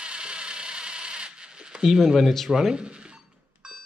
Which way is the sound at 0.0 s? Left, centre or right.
Right.